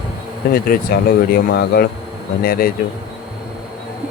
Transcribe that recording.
તો મિત્રો, ચાલો વિડીયોમાં આગળ બન્યા રહેજો.